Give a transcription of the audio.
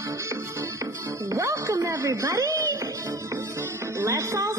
Welcome, everybody. Let's all